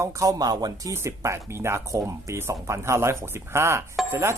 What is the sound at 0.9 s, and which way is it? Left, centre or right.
Speech, right.